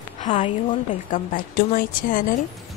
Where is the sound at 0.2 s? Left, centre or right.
Left.